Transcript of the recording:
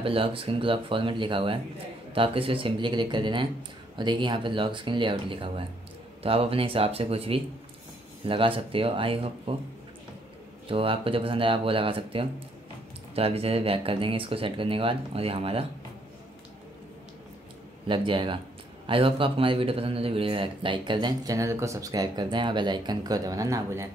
पे lock screen clock format लिखा हुआ है, तो आपको इस पर सिंपली क्लिक कर देना है और देखिए यहाँ पर lock screen layout लिखा हुआ है। तो आप अपने हिसाब से कुछ भी लगा सकते हो। I hope को तो आपको जो पसंद है आप वो लगा सकते हो। तो आप इसे बैक कर देंगे इसको सेट करने के बाद और ये हमारा लग जाएगा। I hope आपको हमारी वीडियो पसंद है तो वीडियो लाइक कर दें, चैनल को सब्सक्राइब कर दें और बेल आइकन को दबाना ना भूलें।